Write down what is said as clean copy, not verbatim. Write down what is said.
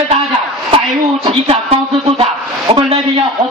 大家讲，百物齐涨，工资不涨，我们人民要活。